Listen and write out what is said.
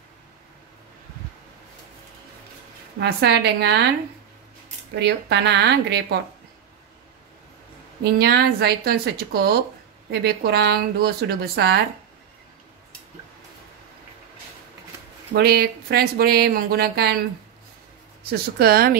Masak dengan periuk tanah, grey pot. Minyak zaitun secukup, lebih kurang 2 sudu besar. Boleh, friends boleh menggunakan sesuka.